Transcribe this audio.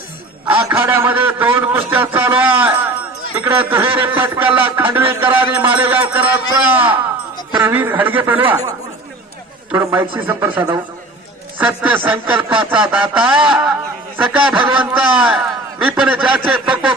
आखाड्यामध्ये दोन कुस्त्या चालू आहे. इकडे दुहेरी पटकाला खंडवीकरांनी मालेगावकरांचा. प्रवीण घाडगे पैलवान, थोडं माईकशी संपर्क साधावं. सत्य संकल्पाचा दाता सका भगवंता, मी पण ज्याचे पक्व.